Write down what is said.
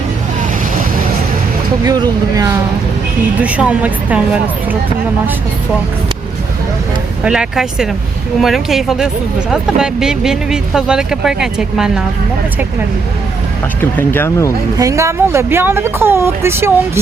Çok yoruldum ya. Bir duş almak istiyorum böyle suratımdan aşağı su aksın. Öyle arkadaşlarım. Umarım keyif alıyorsunuzdur. Aslında beni bir pazarlık yaparken çekmen lazım ama çekmedim. Aşkım hengame oluyor. Hengame oluyor. Bir anda bir kalabalıklaşıyor 10 kişi.